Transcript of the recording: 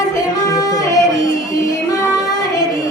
माहेरी माहेरी.